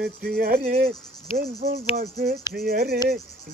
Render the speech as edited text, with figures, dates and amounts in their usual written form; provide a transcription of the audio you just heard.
Tu yerî, bulbul vay tu yerî.